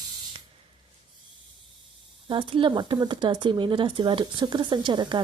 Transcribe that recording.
రాశుల్లో మొట్టమొదటి రాశి మీనరాశి వారు. శుక్ర సంచార.